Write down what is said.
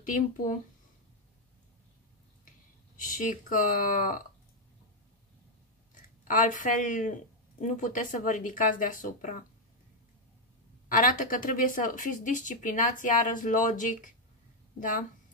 Timpul și că altfel nu puteți să vă ridicați deasupra. Arată că trebuie să fiți disciplinați, iarăși logic, da?